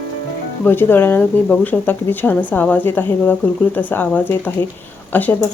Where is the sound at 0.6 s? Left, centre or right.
Left.